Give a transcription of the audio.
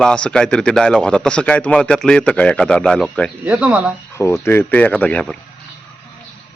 असं काहीतरी ते डायलॉग होता, तसं काय तुम्हाला त्यातलं येतं का एखादा डायलॉग काय? येतो मला. हो, ते ते एखादा घ्या बरं.